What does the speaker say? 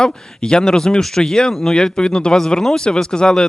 Я не розумів, що є. Ну, я відповідно до вас звернувся. Ви сказали,